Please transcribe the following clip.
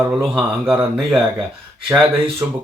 ولوں ہاں ہنگارا نہیں آیا گیا۔ شاید ہی شبھ۔